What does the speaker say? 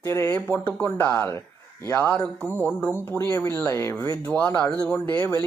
திரையை போட்டுக்கொண்டார். யாருக்கும் ஒன்றும் புரியவில்லை. வித்வான் அழுது கொண்டே.